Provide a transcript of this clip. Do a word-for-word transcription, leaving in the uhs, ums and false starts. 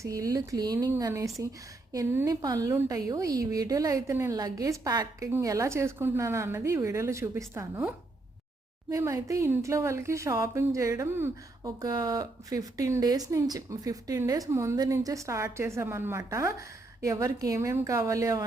ఇల్లు క్లీనింగ్ అనేసి ఎన్ని పనులు ఉంటాయో. ఈ వీడియోలో అయితే నేను లగేజ్ ప్యాకింగ్ ఎలా చేసుకుంటున్నాను అన్నది ఈ వీడియోలో చూపిస్తాను. మేమైతే ఇంట్లో వాళ్ళకి షాపింగ్ చేయడం ఒక ఫిఫ్టీన్ డేస్ నుంచి, ఫిఫ్టీన్ డేస్ ముందు నుంచే స్టార్ట్ చేసామన్నమాట. ఎవరికి ఏమేమి కావాలి.